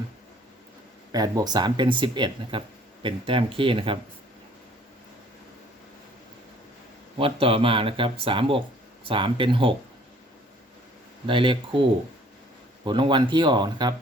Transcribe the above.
8บวก3เป็น 11นะครับ เป็นแต้มคี่นะครับ งวดต่อมานะครับ3บวก3เป็น 6 ได้เลขคู่ ผลรางวัลที่ออกนะครับ